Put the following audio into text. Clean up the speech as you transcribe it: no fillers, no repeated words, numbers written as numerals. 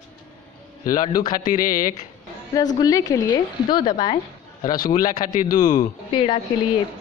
लड्डू खातिर 1, रसगुल्ले के लिए 2 दबाएं। रसगुल्ला खातिर 2, पेड़ा के लिए।